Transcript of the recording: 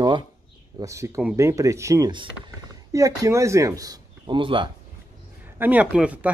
Ó, elas ficam bem pretinhas. E aqui nós vemos, vamos lá. A minha planta está